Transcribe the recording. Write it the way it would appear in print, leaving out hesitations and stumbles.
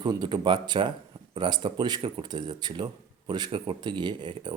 এখন দুটো বাচ্চা রাস্তা পরিষ্কার করতে যাচ্ছিল। পরিষ্কার করতে গিয়ে।